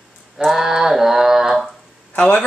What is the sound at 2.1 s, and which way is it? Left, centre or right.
Speech, left.